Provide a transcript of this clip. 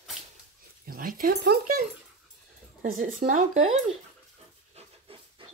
You like that pumpkin? Does it smell good?